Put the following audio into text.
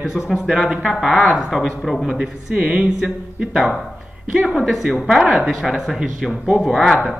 Pessoas consideradas incapazes, talvez por alguma deficiência e tal. E o que aconteceu? Para deixar essa região povoada,